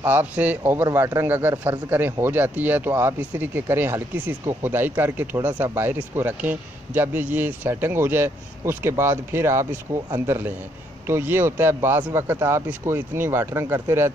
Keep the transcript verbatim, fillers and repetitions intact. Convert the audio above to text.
आपसे over watering अगर फ़र्ज़ करें हो जाती है तो आप इस तरीके करें, हल्की सी इसको खुदाई करके थोड़ा सा बाहर इसको रखें। जब ये सेटिंग हो जाए उसके बाद फिर आप इसको अंदर लें। तो ये होता है, बाज़ वक्त आप इसको इतनी वाटरिंग करते रहते।